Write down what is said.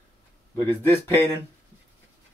Because this painting